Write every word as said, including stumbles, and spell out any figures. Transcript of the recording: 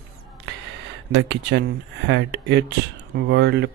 The kitchen had its world.